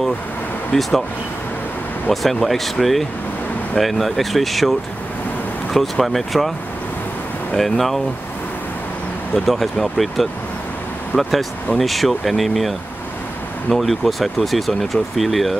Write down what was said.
This dog was sent for X-ray, and X-ray showed closed pyometra, and now the dog has been operated. Blood test only showed anemia, no leukocytosis or neutrophilia.